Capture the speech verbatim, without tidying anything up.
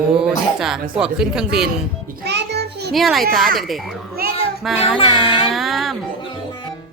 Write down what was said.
นี่จ้ะพวกขึ้นเครื่องบิน แม่ดูผี นี่อะไรจ้าเด็ก แม่ดู ๆ ม้าน้ำ